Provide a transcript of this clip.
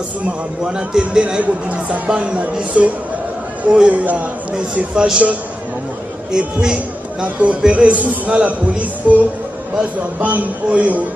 Su makambo wana te nde naye kobimisa bande na biso oyo ya Monsieur Fashion, et puis na coopérer susu na la police mpo bazwa bande oyo.